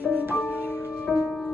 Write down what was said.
(no speech)